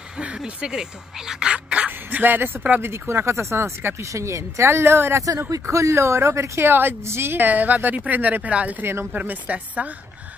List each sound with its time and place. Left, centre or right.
0.2 s speech: centre
2.9 s a woman's voice: right
5.5 s a woman's voice: right